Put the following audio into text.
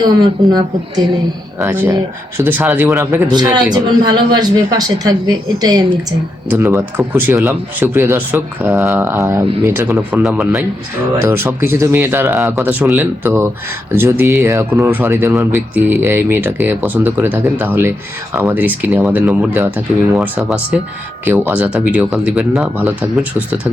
আমার কোনো আপত্তি নেই। আচ্ছা, শুধু সারা জীবন আপনাকে ধরে রাখলেই হবে। সারা জীবন ভালোবাসবে, পাশে থাকবে, এটাই আমি চাই। ধন্যবাদ, খুব খুশি হলাম। সুপ্রিয় দর্শক, মেয়েটার কোনো ফোন নাম্বার নাই, তো সবকিছু তো মেয়েটার কথা শুনলেন। তো যদি কোনো সহৃদয়বান ব্যক্তি এই মেয়েটাকে পছন্দ করে থাকেন তাহলে আমাদের স্ক্রিনে আমাদের নম্বর দেওয়া থাকে এবং হোয়াটসঅ্যাপ আছে। কেউ অযথা ভিডিও কল দিবেন না। ভালো থাকবেন, সুস্থ থাকবেন।